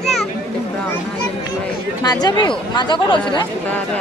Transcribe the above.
ପୁରା ଅଧା ପୁରା। ମାଜା ପିଉ, ମାଜା କୋଉଠି ଅଛି ରେ? ରାସ୍ତାରେ।